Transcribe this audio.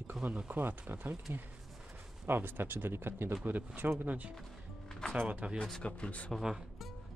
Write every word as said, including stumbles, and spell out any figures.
Nakładka, tak? I o, wystarczy delikatnie do góry pociągnąć. Cała ta wiązka plusowa.